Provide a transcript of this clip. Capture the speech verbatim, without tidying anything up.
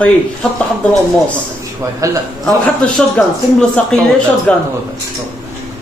حطها حد القناص. شوي هلا. أو حط ال shotgun، قنبلة ثقيلة، shotgun. طول بالك، طول.